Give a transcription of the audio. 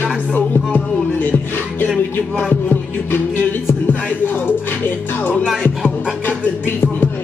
I so on it. Whatever you want, you can get it tonight, ho. And all night, ho. I got the beat.